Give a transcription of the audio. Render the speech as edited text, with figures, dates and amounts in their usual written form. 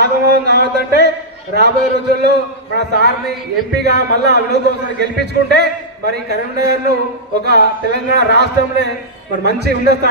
ఆగమం కావద్దంటే రాబోయే రోజుల్లో మన సార్ని ఎంపీగా మళ్ళా వినోద్ కుమార్ సార్ గెలిపించుకుంటే మరి కరీంనగర్ను ఒక తెలంగాణ రాష్ట్రంలో మరి మంచి ఉన్నత.